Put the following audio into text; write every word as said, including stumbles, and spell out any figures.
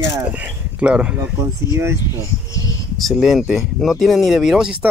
Claro. Lo consiguió esto. Excelente. No tiene ni de virosis, está.